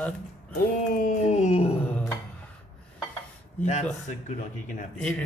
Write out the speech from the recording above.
Oh, that's a good one. You can have this.